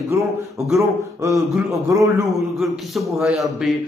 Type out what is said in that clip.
Grand lot كيسموها يا ربي.